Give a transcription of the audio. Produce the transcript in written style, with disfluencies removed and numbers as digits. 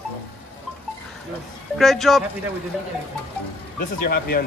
Great job. Happy that we didn't eat anything. This is your happy ending.